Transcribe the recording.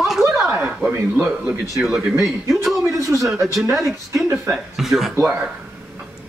Why would I? Well, I mean, look at you, look at me. You told me this was a genetic skin defect. You're black.